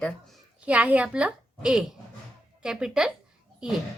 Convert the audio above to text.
हे आहे आपलं ए, कॅपिटल ए.